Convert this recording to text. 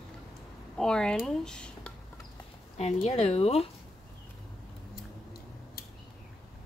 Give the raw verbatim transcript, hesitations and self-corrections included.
Orange and yellow.